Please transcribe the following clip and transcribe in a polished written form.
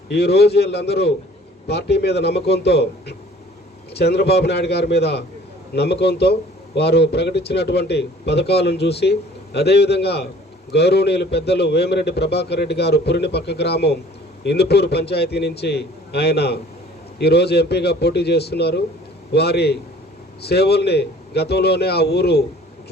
ఈరోజు వీళ్ళందరూ పార్టీ మీద నమ్మకంతో, చంద్రబాబు నాయుడు గారి మీద నమ్మకంతో వారు ప్రకటించినటువంటి పథకాలను చూసి, అదేవిధంగా గౌరవనీయులు పెద్దలు వేమిరెడ్డి ప్రభాకర్ రెడ్డి గారు పురిని పక్క గ్రామం ఇందుపూరు పంచాయతీ నుంచి ఆయన ఈరోజు ఎంపీగా పోటీ చేస్తున్నారు. వారి సేవల్ని గతంలోనే ఆ ఊరు